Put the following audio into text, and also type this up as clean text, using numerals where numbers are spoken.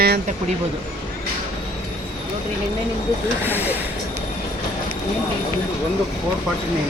ಅಂತ ಕುಡಿಬೋದು. ನೋಡ್ರಿ, ಎಣ್ಣೆ ನಿಮ್ಮದು, ಜ್ಯೂಸ್ ನಮ್ಮದು. ಏನು? ಒಂದು 449.